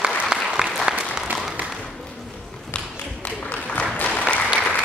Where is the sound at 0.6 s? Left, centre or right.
Centre.